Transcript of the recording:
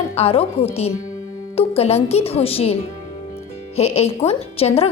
आरोप होतील, तू कलंकित होशील. हे ऐकून चंद्र.